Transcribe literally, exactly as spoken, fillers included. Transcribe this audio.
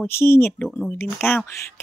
Khi nhiệt độ nồi lên cao.